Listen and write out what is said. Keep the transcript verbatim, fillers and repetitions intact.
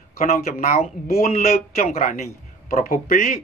ក្នុងចំណោមបួនលើកចុងក្រោយនេះ។ ប្រភពពីរ។